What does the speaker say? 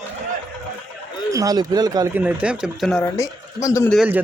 నాలుగు పిల్లలు కాలు కింద అయితే చెప్తున్నారండి. 19,000 జత.